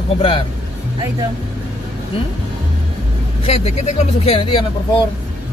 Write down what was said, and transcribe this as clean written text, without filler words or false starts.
Comprar. Ahí está. Gente, ¿qué teclado me sugieren? Díganme, por favor.